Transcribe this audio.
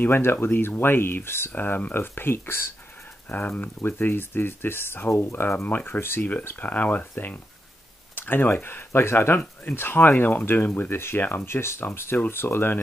You end up with these waves of peaks with this whole microsieverts per hour thing. Anyway, like I said, I don't entirely know what I'm doing with this yet. I'm still sort of learning.